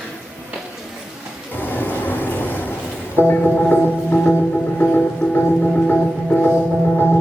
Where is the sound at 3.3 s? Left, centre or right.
Left.